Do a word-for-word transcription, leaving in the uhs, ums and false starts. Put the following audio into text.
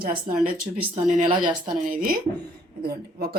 చేస్తున్నాను అంటే చూపిస్తున్నాను నేను ఎలా చేస్తాను అనేది. ఇదిగోండి, ఒక.